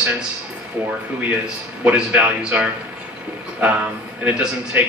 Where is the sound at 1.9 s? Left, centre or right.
Centre.